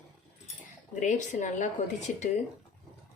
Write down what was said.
Grapes நல்லா கொதிச்சுட்டு.